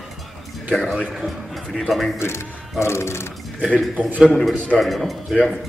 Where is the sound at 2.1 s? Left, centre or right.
Left.